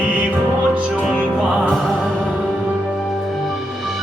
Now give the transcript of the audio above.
고종과.